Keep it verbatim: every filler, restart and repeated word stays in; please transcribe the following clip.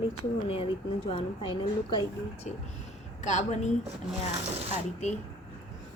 છું અને આ રીતનું જો આનું ફાઇનલ લુક આવી ગયું છે કા બની અને આ આ રીતે.